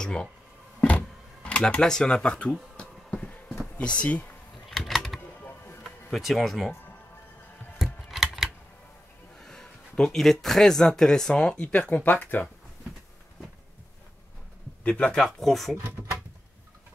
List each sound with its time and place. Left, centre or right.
0.0 s speech: centre
0.7 s a sound: centre
2.8 s bee: centre
4.6 s typing: centre
6.1 s speech: centre
7.8 s scissors: centre
9.4 s a sound: centre
10.4 s speech: centre; by 12.4 s left
14.8 s speech: centre
15.1 s speech: centre